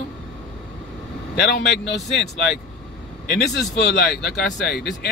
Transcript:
That don't make no sense. Like, and this is for, like I say, this.